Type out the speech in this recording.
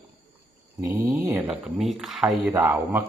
นี่แล้วก็มีไข่ดาวมา